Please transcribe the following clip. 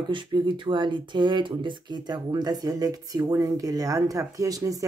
Spiritualität und es geht darum, dass ihr Lektionen gelernt habt. Hier ist eine sehr